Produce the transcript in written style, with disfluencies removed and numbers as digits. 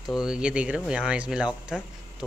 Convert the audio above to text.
तो ये देख रहे हो यहाँ इसमें लॉक था। तो।